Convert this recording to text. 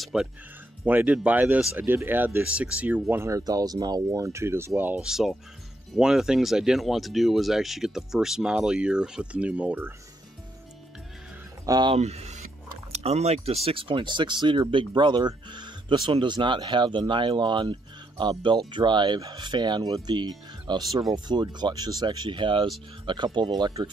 But when I did buy this, I did add the 6-year, 100,000 mile warranty as well. So one of the things I didn't want to do was actually get the first model year with the new motor. Unlike the 6.6 liter big brother, this one does not have the nylon belt drive fan with the servo fluid clutch. This actually has a couple of electric